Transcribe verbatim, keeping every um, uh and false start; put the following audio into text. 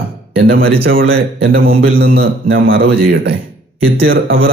എന്റെ മരിച്ചവളെ എന്റെ മുമ്പിൽ നിന്ന് ഞാൻ മറവ് ചെയ്യട്ടെ. ഹിത്യർ.